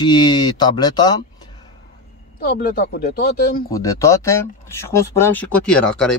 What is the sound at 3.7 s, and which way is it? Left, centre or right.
Speech, centre.